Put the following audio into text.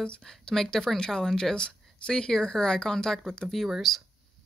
to make different challenges. See here her eye contact with the viewers.